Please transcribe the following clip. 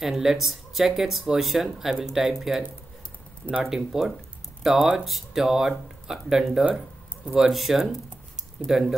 And let's check its version. I will type here, not import, torch dot dunder version dunder.